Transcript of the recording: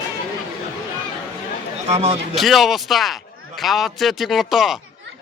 কি অবস্থা, খাওয়া হচ্ছে ঠিক মতো?